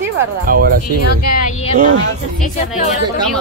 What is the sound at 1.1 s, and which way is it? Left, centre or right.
Speech, left.